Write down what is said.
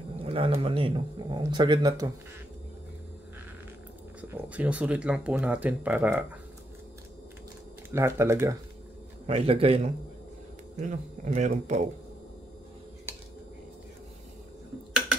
Wala naman eh, no? Mukhang sagad na to. So, sinusulit lang po natin para lahat talaga mailagay, no? Yun, no? Meron pa, oh.